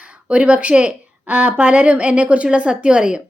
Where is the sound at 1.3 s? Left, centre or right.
Right; by 3.2 s centre.